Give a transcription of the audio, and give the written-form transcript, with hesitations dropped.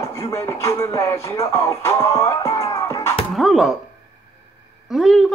You made a killing last year off fraud. Hold up.